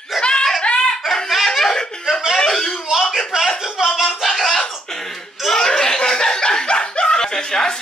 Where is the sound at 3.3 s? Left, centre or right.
Right.